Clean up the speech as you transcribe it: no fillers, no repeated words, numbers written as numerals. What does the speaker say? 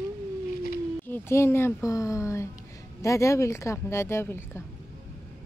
कितें ना boy. Dada will come, Dada will come.